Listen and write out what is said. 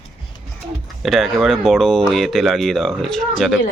এটা একেবারে বড় এতে লাগিয়ে দেওয়া হয়েছে যাতে।